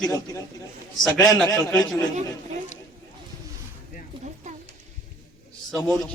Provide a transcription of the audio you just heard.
करतो, सगळ्यांना कळकळीची विनंती करतो. समोरची.